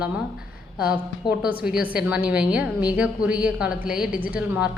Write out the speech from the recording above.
Photos, videos send பண்ணி வைங்க. மிக குறுகிய காலத்திலேயே டிஜிட்டல்.